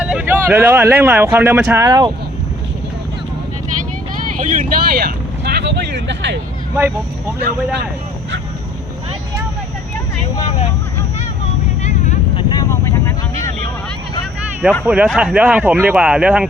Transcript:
เร็วๆอ่ะเร่งหน่อยความเร็วมันช้าแล้ว เขายืนได้อ่ะช้าเขาก็ยืนได้ ไม่ผมเร็วไม่ได้ ชิวมากเลย หันหน้ามองไปทางนั้นทางที่จะเลี้ยวอะครับ เดี๋ยวทางผมดีกว่าเดี๋ยวทาง